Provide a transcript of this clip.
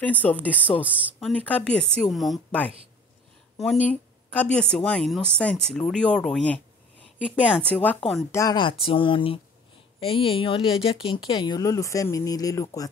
Prince of the Source, wọ́n ní kábíyèsí ò mọ̀ ń pa ẹ̀. Wọ́n ní kábíyèsí wà innocent lórí ọ̀rọ̀ yẹn, wípé àǹtí wa kàn ń dára tiwọn ni. Ẹ̀yin èèyàn ilé, ẹ jẹ́ kí n kí ẹ̀yin olólùfẹ́ mi ní ilé lóko.